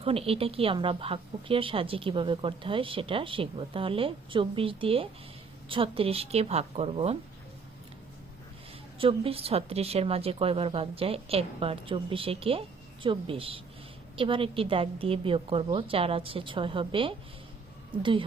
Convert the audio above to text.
এখন এটা কি আমরা ভাগ প্রক্রিয়ার সাহায্যে কিভাবে করতে হয় সেটা শিখব। তাহলে 24 দিয়ে 36কে ভাগ করব। 24 36-এর মাঝে কয়বার ভাগ যায়? একবার, 24 একে 24। এবার একটি দাগ দিয়ে বিয়োগ করব। 4 আছে 6 হবে, 2।